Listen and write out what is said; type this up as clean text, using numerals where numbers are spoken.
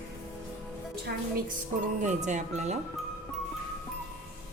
छान मिक्स करून घ्यायचं आहे आपल्याला.